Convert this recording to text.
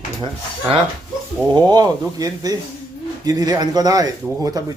นะฮะฮะโอ้โห ดูกินสิ กินทีละอันก็ได้ ดูท่านผู้